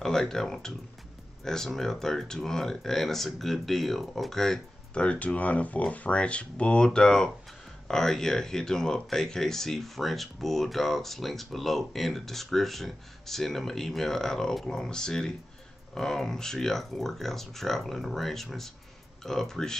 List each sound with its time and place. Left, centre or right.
0.0 s speech: centre
4.9 s speech: left